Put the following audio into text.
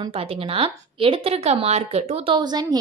பார்த்தீங்கன்னா எடுத்திருக்க மார்க் 2000.